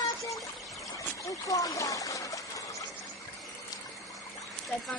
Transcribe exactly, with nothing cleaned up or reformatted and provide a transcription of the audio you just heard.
Und Vorgarten. Seit wann?